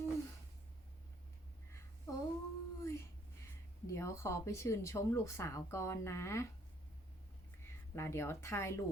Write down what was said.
โอ้ย เดี๋ยวขอไปชื่นชมลูกสาวก่อนนะ แล้วเดี๋ยวถ่ายรูป